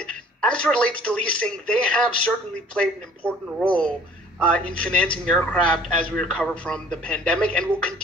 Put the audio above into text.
As it relates to leasing, they have certainly played an important role in financing aircraft as we recover from the pandemic and will continue.